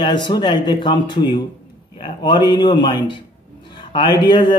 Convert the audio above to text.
As soon as they come to you or in your mind. Ideas.